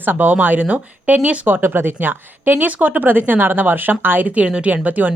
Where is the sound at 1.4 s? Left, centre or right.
Right.